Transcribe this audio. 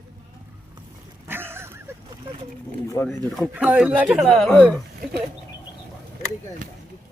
ಇವಾಗ ಇದು ಹಿಡ್ಕೊಂಡು. ಇಲ್ಲ ಕಣ.